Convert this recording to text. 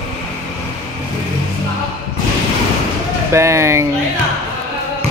Bang.